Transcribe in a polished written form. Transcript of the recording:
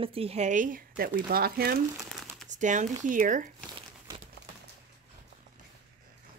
Timothy hay that we bought him. It's down to here.